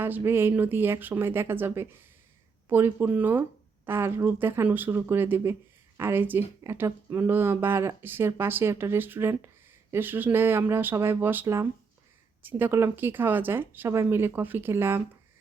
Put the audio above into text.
আসবে, এই নদী এক সময় দেখা যাবে পরিপূর্ণ তার রূপ দেখানো শুরু করে দেবে। আর এই যে একটা বার পাশে একটা রেস্টুরেন্টে আমরা সবাই বসলাম, চিন্তা করলাম কি খাওয়া যায়, সবাই মিলে কফি খেলাম।